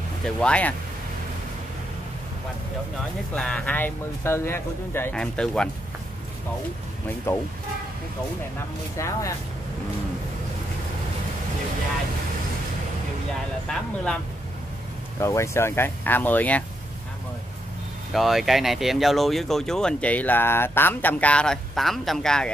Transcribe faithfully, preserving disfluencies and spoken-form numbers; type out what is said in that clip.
Chơi quái ha. Hoành chỗ nhỏ nhất là hai mươi tư ha cô chú anh chị. hai mươi tư hoành. Cũ. Nguyên cũ. Cái cũ này năm mươi sáu ha. Ừ. Chiều dài. Chiều dài là tám mươi lăm. Rồi quay sơn cái A mười nha. A mười. Rồi cây này thì em giao lưu với cô chú anh chị là tám trăm k thôi, tám trăm k.